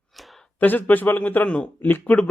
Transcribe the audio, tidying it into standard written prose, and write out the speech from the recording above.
तसेच पशुपालक मित्रांनो, लिक्विड.